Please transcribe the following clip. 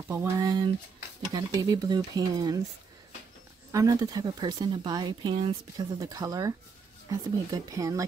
One. They got baby blue pans. I'm not the type of person to buy pans because of the color. It has to be a good pan.